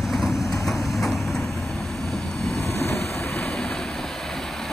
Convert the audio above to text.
(no speech)